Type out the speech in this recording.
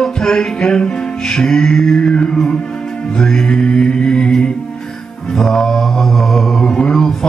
Take and shield thee. Thou wilt.